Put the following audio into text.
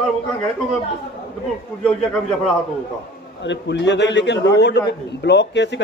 वो कहाँ गए तो पुलिया उलिया का भी लफड़ा तो होगा। अरे पुलिया गई, लेकिन रोड ब्लॉक कैसे?